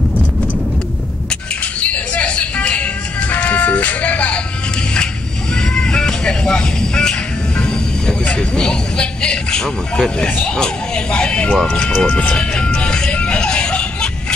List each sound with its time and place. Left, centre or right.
1.8 s music: left
5.8 s music: centre
10.6 s speech: centre
13.1 s music: left